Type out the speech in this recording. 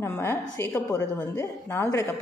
நம்ம சேர்க்க போகிறது வந்து 4.5 கப்.